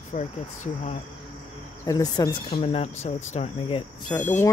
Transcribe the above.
Before it gets too hot. And the sun's coming up, so it's starting to warm.